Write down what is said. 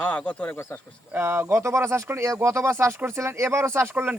হ্যাঁ, গতবার একবার চাষ করছিলাম। গতবার চাষ করলেন, গতবার চাষ করছিলেন, এবারও চাষ করলেন।